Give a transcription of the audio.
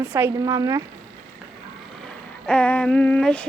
Side mamy. Myślę,